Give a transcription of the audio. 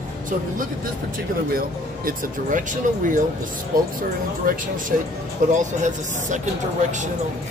So if you look at this particular wheel, it's a directional wheel. The spokes are in a directional shape, but also has a second directional